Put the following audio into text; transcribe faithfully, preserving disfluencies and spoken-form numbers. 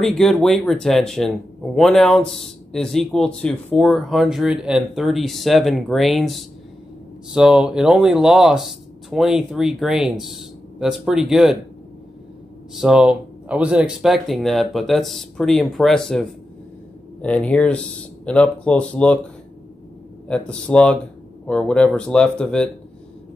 Pretty good weight retention. One ounce is equal to four hundred thirty-seven grains. So it only lost twenty-three grains. That's pretty good. So I wasn't expecting that, but that's pretty impressive. And here's an up-close look at the slug, or whatever's left of it.